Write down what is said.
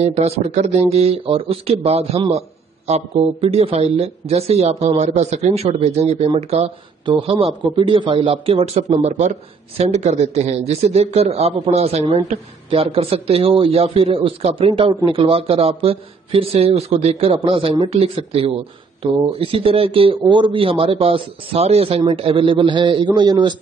Transfer कर देंगे और उसके बाद हम आपको पीडीएफ फाइल, जैसे ही आप हमारे पास स्क्रीनशॉट भेजेंगे पेमेंट का, तो हम आपको पीडीएफ फाइल आपके व्हाट्सएप नंबर पर सेंड कर देते हैं, जिसे देखकर आप अपना असाइनमेंट तैयार कर सकते हो या फिर उसका प्रिंट आउट निकलवा कर आप फिर से उसको देखकर अपना असाइनमेंट लिख सकते हो। तो इसी तरह के और भी हमारे पास सारे असाइनमेंट अवेलेबल हैं। इग्नू यूनिवर्सिटी।